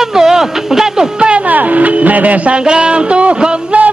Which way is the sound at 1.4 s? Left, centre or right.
Right.